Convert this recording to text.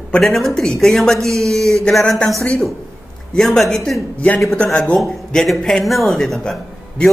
Perdana Menteri ke yang bagi gelaran Tan Sri tu? Yang bagi tu Yang di-Pertuan Agong, dia ada panel dia, tuan-tuan. Dia.